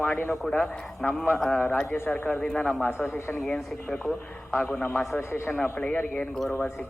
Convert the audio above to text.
ಮಾಡಿನೂ ಕೂಡ ನಮ್ಮ ರಾಜ್ಯ ಸರ್ಕಾರದಿಂದ ನಮ್ಮ ಅಸೋಸಿಯೇಷನ್ಗೆ ಏನು ಸಿಗಬೇಕು ಹಾಗೂ ನಮ್ಮ ಅಸೋಸಿಯೇಷನ್ ಪ್ಲೇಯರ್ಗೆ ಏನು ಗೌರವ.